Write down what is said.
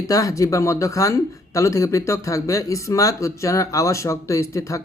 জিহ্বার মধ্যখান তালু থেকে পৃথক থাকবে। ইসমাত উচ্চারণের আওয়াজ শক্ত স্থির।